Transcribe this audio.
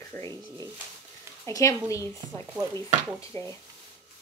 Crazy. I can't believe like what we've pulled today.